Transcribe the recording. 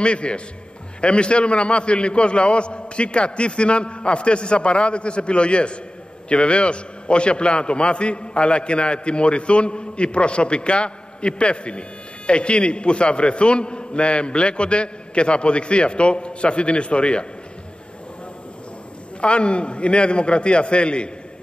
Προμήθειες. Εμείς θέλουμε να μάθει ο ελληνικός λαός ποιοι κατήφθηναν αυτές τις απαράδεκτες επιλογές. Και βεβαίως όχι απλά να το μάθει, αλλά και να τιμωρηθούν οι προσωπικά υπεύθυνοι. Εκείνοι που θα βρεθούν να εμπλέκονται και θα αποδειχθεί αυτό σε αυτή την ιστορία. Αν η Νέα Δημοκρατία θέλει